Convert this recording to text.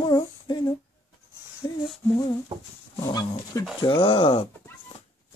More, oh. Ayun, oh. Ayun, oh. More, oh. Oh, good job.